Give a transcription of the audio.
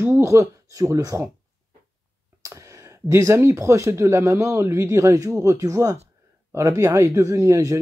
Sur le front. Des amis proches de la maman lui dirent un jour, tu vois, Rabia est devenu un jeune.